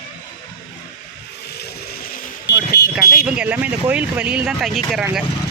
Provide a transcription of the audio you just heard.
எடுத்துட்டு இருக்காங்க. இவங்க எல்லாமே இந்த கோயிலுக்கு வெளியில் தான் தங்கிக்கிறாங்க.